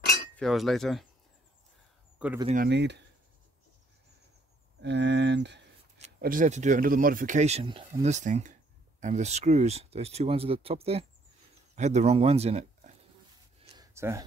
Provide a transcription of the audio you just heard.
A few hours later, got everything I need, and I just had to do a little modification on this thing. And the screws, those two ones at the top there, I had the wrong ones in it. So